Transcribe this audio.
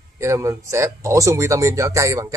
Vậy là mình sẽ bổ sung vitamin cho cây bằng cách.